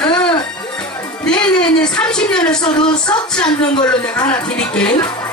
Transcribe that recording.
네네네, 30년을 써도 썩지 않는 걸로 내가 하나 드릴게.